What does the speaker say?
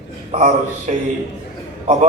তার সেই।